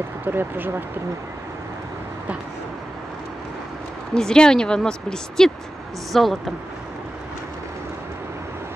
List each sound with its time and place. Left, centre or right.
0.2 s speech: right
4.1 s speech: centre
6.1 s speech: centre